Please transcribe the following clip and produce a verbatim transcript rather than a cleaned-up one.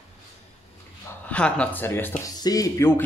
Hát nagyszerű, ezt a szép jó.